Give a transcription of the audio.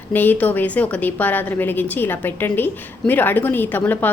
నెయ్యితో వేసి ఒక దీపారాధన వెలిగించి ఇలా పెట్టండి. మీరు అడుగుని ఈ తమలపాకు.